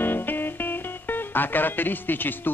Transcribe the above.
Ha caratteristici studi.